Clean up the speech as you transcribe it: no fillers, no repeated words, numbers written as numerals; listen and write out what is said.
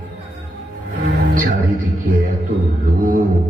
চারিদিকে এত লোক।